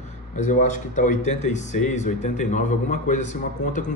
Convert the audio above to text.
Mas eu acho que tá 86, 89, alguma coisa assim, uma conta com